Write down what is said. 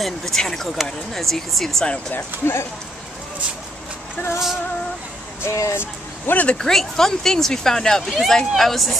Botanical Garden, as you can see the sign over there. Ta-da! And one of the great fun things we found out, because I was just